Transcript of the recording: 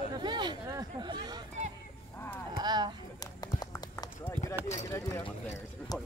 Right, good idea, good idea.